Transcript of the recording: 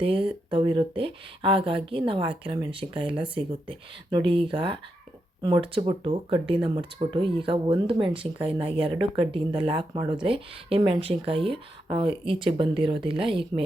ತವಿರುತ್ತೆ. ಹಾಗಾಗಿ ನಾವು ಹಾಕಿರೋ ಮೆಣಸಿನ್ಕಾಯಿ ಎಲ್ಲ ಸಿಗುತ್ತೆ. ನೋಡಿ, ಈಗ ಮಡ್ಚ್ಬಿಟ್ಟು, ಕಡ್ಡಿನ ಮಡ್ಚ್ಬಿಟ್ಟು ಈಗ ಒಂದು ಮೆಣಸಿನ್ಕಾಯಿನ ಎರಡು ಕಡ್ಡಿಯಿಂದ ಲಾಕ್ ಮಾಡಿದ್ರೆ ಈ ಮೆಣಸಿನ್ಕಾಯಿ ಈಚೆ ಬಂದಿರೋದಿಲ್ಲ. ಈಗ.